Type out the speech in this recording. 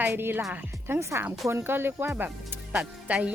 ดีล่ะ ทั้ง 3 คนก็เรียกว่าแบบตัดใจ